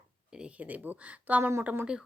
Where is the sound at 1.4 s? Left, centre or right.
Right.